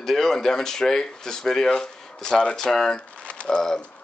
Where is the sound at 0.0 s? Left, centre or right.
Centre.